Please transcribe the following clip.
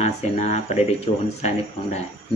សេនាបដិតេជោហ៊ុនសែននេះផងដែរ។